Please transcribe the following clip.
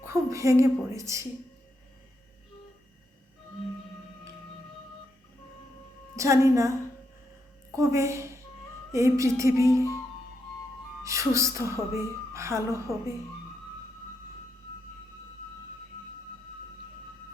খুব ভেঙে পড়েছি। জানি না কবে এই পৃথিবী সুস্থ হবে, ভালো হবে।